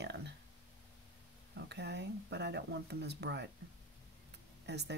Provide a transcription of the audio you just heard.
Okay, but I don't want them as bright as they